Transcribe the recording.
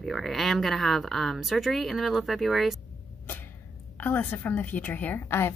February. I am going to have surgery in the middle of February. Alyssa from the future here. I've